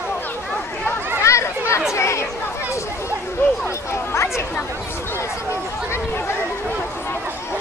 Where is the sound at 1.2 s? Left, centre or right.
Left.